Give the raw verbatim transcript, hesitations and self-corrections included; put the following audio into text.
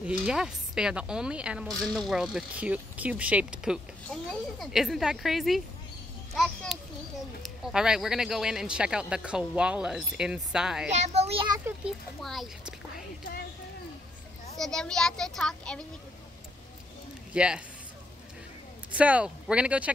Yes, they are the only animals in the world with cube, cube-shaped poop. And this is a, Isn't that crazy? That's the season. All right, we're gonna go in and check out the koalas inside. Yeah, but we have to be quiet. We have to be quiet. So then we have to talk everything. Yes. So we're gonna go check.